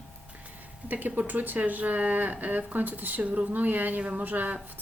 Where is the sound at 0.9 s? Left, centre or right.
Right.